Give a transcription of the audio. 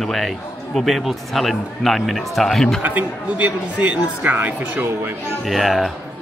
The way. We'll be able to tell in 9 minutes' time. I think we'll be able to see it in the sky for sure, won't we? Yeah.